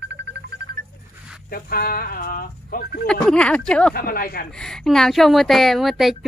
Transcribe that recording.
จะพาครอบครัว งามโชว์ ทำอะไรกัน งามโชว์มัวแต่